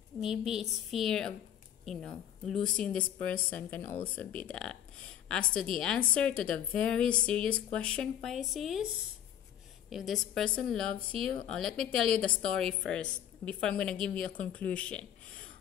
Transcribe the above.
Maybe it's fear of, losing this person can also be that. As to the answer to the very serious question, Pisces, if this person loves you, let me tell you the story first before I'm going to give you a conclusion.